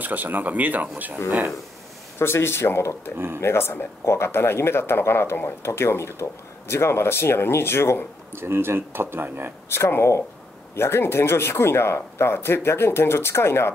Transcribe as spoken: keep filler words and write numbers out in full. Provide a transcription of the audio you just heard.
しかしたらなんか見えたのかもしれないね。うん、そして意識が戻って、うん、目が覚め、怖かったな、夢だったのかなと思い時計を見ると、時間はまだ深夜のにじじゅうごふん。全然経ってないね。しかもやけに天井低いな、あ、やけに天井近いな。